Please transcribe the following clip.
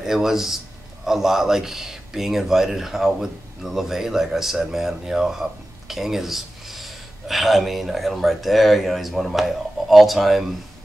It was a lot like being invited out with Leveille, like I said, man. You know, King is, I mean, I got him right there. You know, he's one of my all-time